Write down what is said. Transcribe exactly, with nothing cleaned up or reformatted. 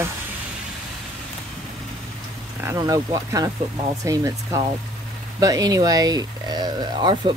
I don't know what kind of football team it's called. But anyway, uh, our football.